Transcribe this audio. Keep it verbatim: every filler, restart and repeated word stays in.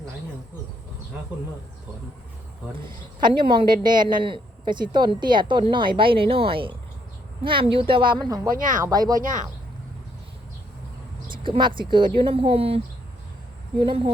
หลายอย่างคือหาคนมาถอนถอน คันอยู่หมองแดดๆนั่นก็สิต้นเตี้ยต้นน้อยใบน้อยๆงามอยู่แต่ว่ามันหังบ่ยาวใบบ่ยาว มักสิเกิดอยู่น้ำหม อยู่น้ำห